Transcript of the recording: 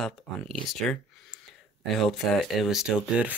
Up on Easter. I hope that it was still good.